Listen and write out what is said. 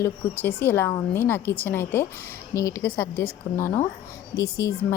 Look వచ్చేసి ఇలా ఉంది. నా కిచెన్ అయితే నీట్గా సర్దేసుకున్నాను. This is my.